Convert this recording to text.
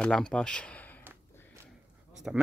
Lámpás. Aztán.